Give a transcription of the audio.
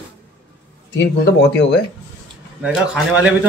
3 फूल तो बहुत ही हो गए। मैं कहा खाने वाले भी तो।